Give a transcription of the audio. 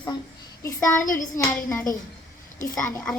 ലിസാണിന്റെ ഒരു ദിവസം ഞാനൊരു നടേ ലിസാന്റെ.